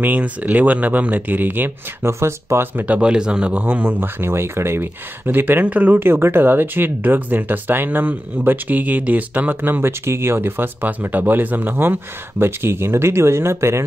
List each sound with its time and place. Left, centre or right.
0.0 s speech: right
2.0 s speech: right